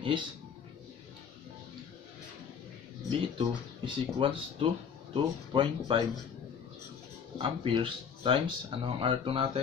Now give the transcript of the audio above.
Is V2 is equals to 2.5 amperes times, ano ang R2 natin?